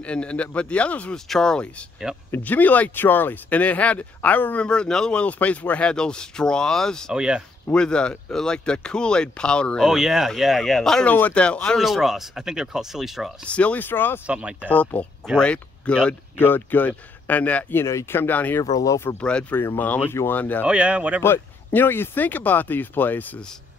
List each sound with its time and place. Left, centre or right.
0.0 s speech: centre
14.2 s speech: centre
14.7 s speech: centre
20.6 s speech: centre
21.2 s speech: centre